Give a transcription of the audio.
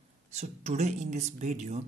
So today in this video